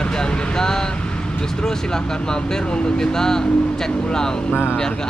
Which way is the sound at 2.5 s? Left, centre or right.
Centre.